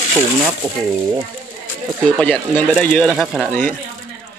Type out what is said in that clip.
สูงนะครับโอ้โห ก็คือประหยัดเงินไปได้เยอะนะครับขณะนี้